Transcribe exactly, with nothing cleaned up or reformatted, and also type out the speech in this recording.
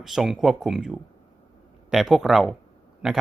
ทรงควบคุมอยู่ แต่พวกเรา